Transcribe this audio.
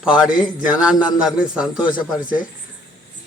పాడి జనాన్ని అందరినీ సంతోషపరిచే.